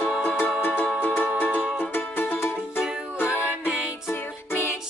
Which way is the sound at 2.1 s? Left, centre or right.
Left.